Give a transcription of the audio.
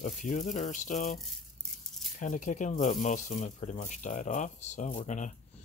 A few that are still kind of kicking, but most of them have pretty much died off. So we're gonna